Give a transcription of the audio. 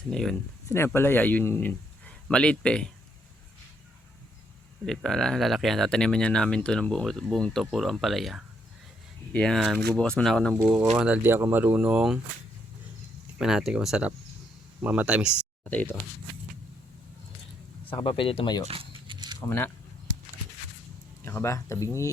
Sino yun? Sino yung palaya? Yun, yun. Maliit pa eh. Maliit pa. Lalaki yan. Tataniman niya namin to ng buong to. Puro ampalaya. Yan. Magbubukas muna ako ng buko dahil di ako marunong. Tikman natin kung masarap. Mamatamis. Ito. Saan ka ba pwede tumayo? Ako muna. Yan ka ba? Tabingi.